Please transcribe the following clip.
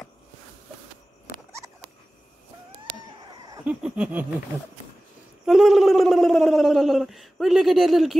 Look at that little cute.